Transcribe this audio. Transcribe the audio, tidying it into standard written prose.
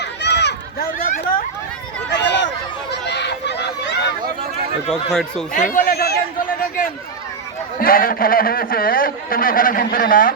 Cock fight চলছে। যাদের খেলা হয়েছে তোমরা ওখানে ভিড় করো না।